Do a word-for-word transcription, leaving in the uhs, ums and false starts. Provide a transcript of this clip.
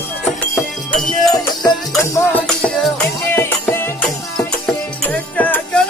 பெண்ணே எந்தன் பெண்மாகிய.